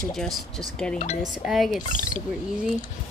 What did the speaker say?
Suggest just getting this egg. It's super easy.